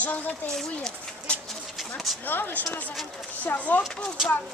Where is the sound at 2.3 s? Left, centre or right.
Left.